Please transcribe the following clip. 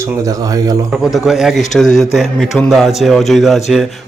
সঙ্গে দেখা হয়ে গেল। তারপর দেখো এক স্টেজে যেতে মিঠুন দা আছে, অজয় দা আছে।